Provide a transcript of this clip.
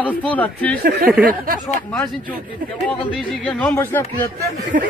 Og'iz to'la tish, shox mashincha bo'lib ketgan, og'ilda eshigiga ham yonboshlab keladi.